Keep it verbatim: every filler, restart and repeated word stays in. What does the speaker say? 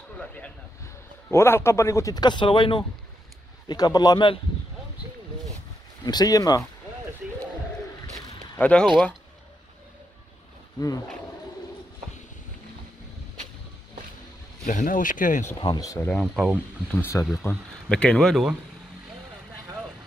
وراح القبر اللي قلت يتكسر وينه؟ يكبر لامال مسيمة. هذا هو. مم. لهنا واش كاين؟ سبحان الله. السلام قوم أنتم السابقون، ما كاين والو.